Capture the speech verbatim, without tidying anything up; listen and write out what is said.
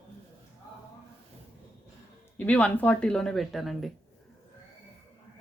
ఇవి వన్ ఫార్టీలోనే పెట్టానండి.